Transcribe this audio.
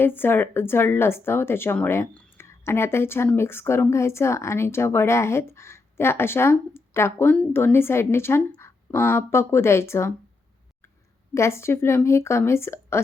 जळलं असतं त्याच्यामुळे. आणि आता हे छान मिक्स करून घ्यायचं आणि ज्या वड्या आहेत त्या अशा टाकून दोन्ही साईडने छान पकू द्यायचं. गॅसची फ्लेम ही कमीच.